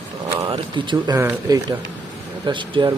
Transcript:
আর কিছু, হ্যাঁ এইটা একটা স্টেয়ার।